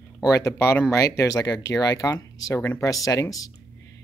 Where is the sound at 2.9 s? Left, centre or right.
Left.